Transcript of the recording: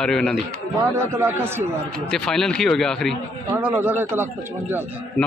رہے ہو ایہناں دی؟ ڈیمانڈ 1,80,000 روپے۔ تے فائنل کی ہو گیا آخری؟ فائنل ہو جائے گا 1,55,000۔